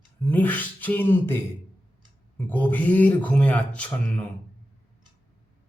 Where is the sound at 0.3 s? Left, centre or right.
Centre.